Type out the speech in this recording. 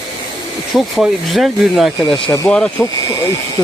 Çok güzel bir ürün arkadaşlar. Bu ara çok.